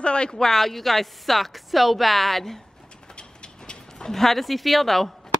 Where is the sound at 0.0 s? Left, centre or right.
Left.